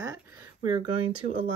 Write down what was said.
We are going to